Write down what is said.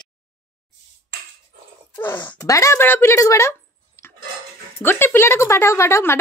ବାଡ଼ାଅ ବାଡ଼ାଅ, ପିଲାଟାକୁ ବାଡ଼ାଅ, ଗୋଟେ ପିଲାଟାକୁ ବାଡ଼ାଅ ବାଡ଼ାଅ। ମାଡ଼।